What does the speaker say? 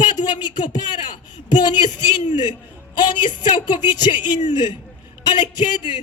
Padła mi kopara, bo on jest inny. On jest całkowicie inny. Ale kiedy?